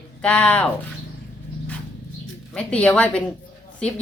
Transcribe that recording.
9 แม่ตีเอาไว้เป็น 10